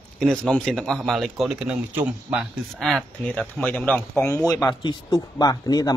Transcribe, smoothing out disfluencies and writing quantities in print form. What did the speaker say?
គ្នាសំណុំសៀនទាំងអស់បាទលេខកូដនេះគឺនៅមួយជុំបាទគឺស្អាតធានាតែថ្មីតែម្ដងប៉ុងមួយបាទជីស្ទុះបាទធានាតែ។